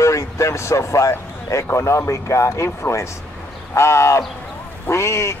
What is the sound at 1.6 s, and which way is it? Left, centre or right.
A man's voice, left.